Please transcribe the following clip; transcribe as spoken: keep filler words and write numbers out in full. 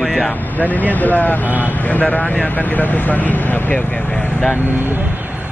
Jam. Dan ini adalah Ah, oke, kendaraan yang akan kita tumpangi. Oke oke oke. Dan.